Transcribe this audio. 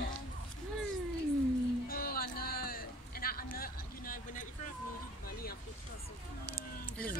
Oh, I know. And I know, you know, whenever I've needed money, I've thought to myself, It is.